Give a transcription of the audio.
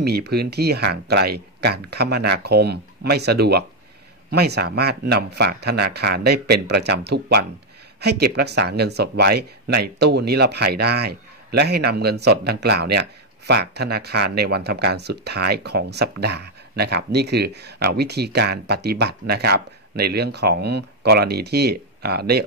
มีพื้นที่ห่างไกลการคมนาคมไม่สะดวก ไม่สามารถนำฝากธนาคารได้เป็นประจำทุกวัน ให้เก็บรักษาเงินสดไว้ในตู้นิรภัยได้ และให้นำเงินสดดังกล่าวเนี่ยฝากธนาคารในวันทำการสุดท้ายของสัปดาห์นะครับ นี่คือวิธีการปฏิบัตินะครับ ในเรื่องของกรณีที่ได้